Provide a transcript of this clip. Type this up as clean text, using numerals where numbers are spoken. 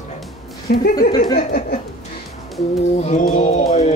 おお、なるほど。